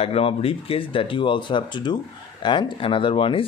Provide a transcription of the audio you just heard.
Diagram of rib cage that you also have to do, and another one is